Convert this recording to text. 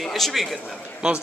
It should be a good movie. Most.